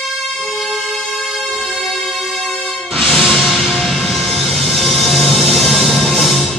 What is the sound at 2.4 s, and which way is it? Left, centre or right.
Music, left.